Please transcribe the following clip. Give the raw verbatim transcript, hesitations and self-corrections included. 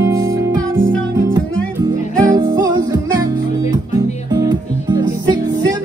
About seven tonight, that was a match. Six in.